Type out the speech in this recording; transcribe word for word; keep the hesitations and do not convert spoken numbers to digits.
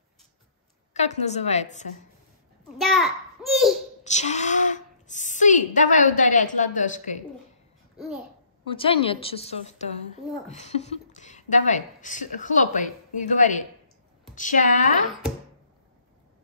Как называется? Да. Часы. Давай ударять ладошкой. Нет. У тебя нет часов, да. Нет. Давай, хлопай и говори. Ча.